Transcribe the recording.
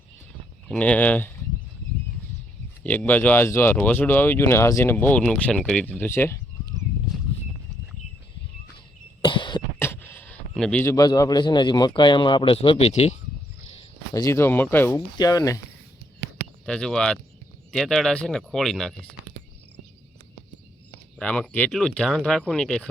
અને એક બાજુ આજ જો આ રોસડું આવી ગયું ને, આજ એને બહુ નુકસાન કરી દીધું છે. અને બીજું બાજુ આપણે છે ને હજી મકાઈ આમાં આપણે સોંપી હતી, હજી તો મકાઈ ઉગતી આવે ને ત્યાં જો આ તેતરડા છે ને ખોળી નાખે છે. આમાં કેટલું ધ્યાન રાખવું ને કંઈ.